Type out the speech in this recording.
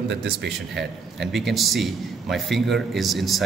That this patient had, and we can see my finger is inside.